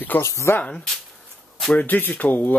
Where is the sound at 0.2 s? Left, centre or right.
Left.